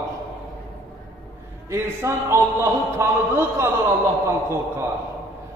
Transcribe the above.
İnsan Allah'ı tanıdığı kadar Allah'tan korkar.